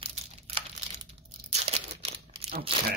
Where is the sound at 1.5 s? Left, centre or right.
Right.